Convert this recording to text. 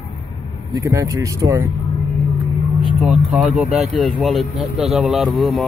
You can actually store cargo back here as well. It does have a lot of room.